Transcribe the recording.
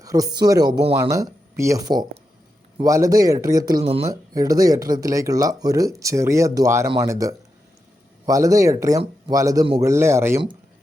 ഹ്രസ്വരൂപമാണ് PFO. വലത് ഏട്രിയത്തിൽ നിന്ന് ഇടത് ഏട്രിയത്തിലേക്കുള്ള ഒരു ചെറിയ ദ്വാരമാണിത്. വലത് ഏട്രിയം വലത് മുകളിലെ അറയും.